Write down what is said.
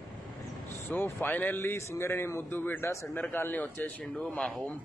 So finally Singareni ముద్దు బిడ్డ centre colony వచ్చేసిండు, మా హోమ్.